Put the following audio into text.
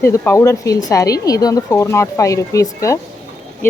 இது powder feel saree. இது வந்து 405 ருபீஸ்க்கு.